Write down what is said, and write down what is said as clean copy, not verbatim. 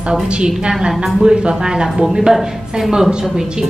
69, ngang là 50 và vai là 47, size M cho quý chị.